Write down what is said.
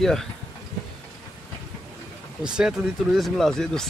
O Centro de Turismo e Lazer do